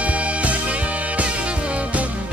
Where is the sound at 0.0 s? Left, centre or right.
Right.